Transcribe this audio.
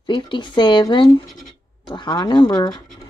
57, the high number.